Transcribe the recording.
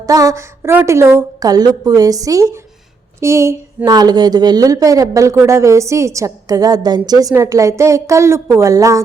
రోటిలో కల్లుప్పు వేసి ఈ 4-5 వెల్లుల్లిపాయ రెబ్బలు కూడా వేసి చక్కగా దంచేసినట్లయితే కల్లుప్పు వల్ల